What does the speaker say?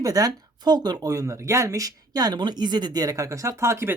Eden folklor oyunları gelmiş. Yani bunu izledi diyerek arkadaşlar takip.